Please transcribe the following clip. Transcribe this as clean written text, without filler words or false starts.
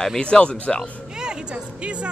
I mean, he sells himself. Yeah, he does. He's